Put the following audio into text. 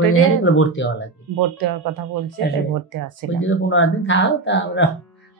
ভর্তি হওয়া লাগবে, ভর্তি হওয়ার কথা বলছে, তাই ভর্তি হচ্ছিলাম। বলছে 15 দিন থাকো, তা আমরা।